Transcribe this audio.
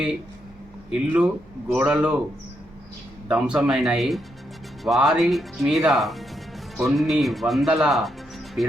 ఇల్లు గోడలు ధ్వంసమైనాయి. వారి మీద కొన్ని వందల.